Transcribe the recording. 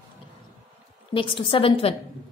Next, seventh one.